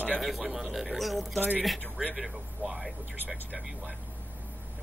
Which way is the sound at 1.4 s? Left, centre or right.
Right.